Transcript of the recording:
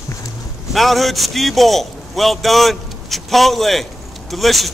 Mount Hood Ski Bowl, well done. Chipotle, delicious.